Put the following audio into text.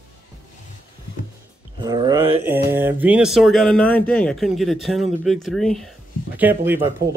All right, and Venusaur got a 9. Dang, I couldn't get a 10 on the big three. I can't believe I pulled